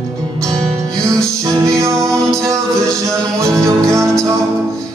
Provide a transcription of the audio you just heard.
You should be on television with your kind of talk.